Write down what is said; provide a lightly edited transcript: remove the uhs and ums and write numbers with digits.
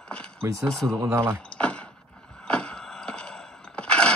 Mình sẽ sử dụng con dao này.